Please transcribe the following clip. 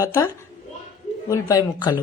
తర్వాత ఉల్లిపాయ ముక్కలు.